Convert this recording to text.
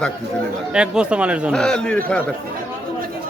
থাকতেছে লেবার। এক বস্তা মালের জন্য। হ্যাঁ, লিয়ে খাড়া থাকতেছে।